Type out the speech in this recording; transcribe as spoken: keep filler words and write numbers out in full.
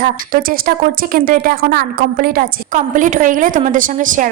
তো চেষ্টা করছি, কিন্তু এটা এখনো আনকমপ্লিট আছে। কমপ্লিট হয়ে গেলে তোমাদের সঙ্গে শেয়ার।